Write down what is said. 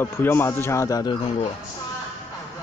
普悠玛自强号等下就通过。